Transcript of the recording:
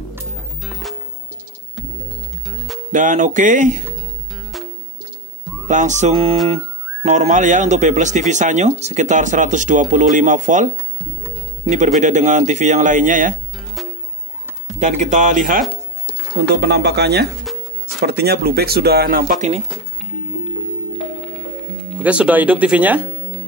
Dan oke, langsung normal ya untuk B plus TV Sanyo sekitar 125 volt. Ini berbeda dengan TV yang lainnya ya. Dan kita lihat untuk penampakannya, sepertinya blue back sudah nampak ini. Oke, sudah hidup TV-nya.